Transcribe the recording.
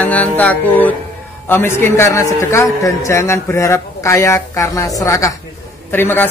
Jangan takut miskin karena sedekah dan jangan berharap kaya karena serakah. Terima kasih.